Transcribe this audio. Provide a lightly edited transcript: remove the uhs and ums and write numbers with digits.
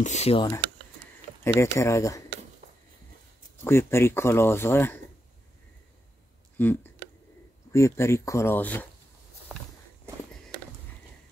Attenzione, vedete raga, qui è pericoloso, eh? Qui è pericoloso.